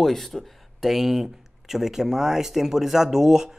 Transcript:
Tem, deixa eu ver o que mais, temporizador.